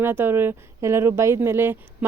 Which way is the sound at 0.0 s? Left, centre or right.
Right.